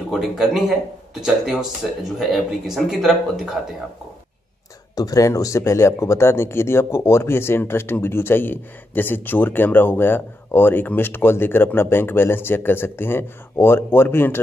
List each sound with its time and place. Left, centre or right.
0.1 s speech: centre
4.9 s speech: left